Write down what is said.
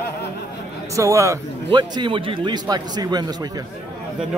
So, what team would you least like to see win this weekend? The